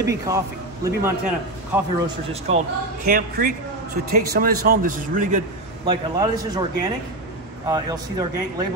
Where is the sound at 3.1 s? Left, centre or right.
Right.